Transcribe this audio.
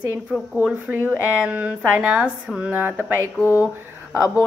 Improve cold, flu and sinus, तपाईँको।